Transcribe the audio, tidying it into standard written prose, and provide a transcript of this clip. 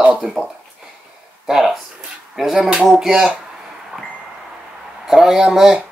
O tym potem. Teraz bierzemy bułkę, krajemy.